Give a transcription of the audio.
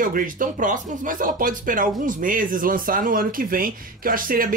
Grid tão próximos, mas ela pode esperar alguns meses, lançar no ano que vem, que eu acho que seria bem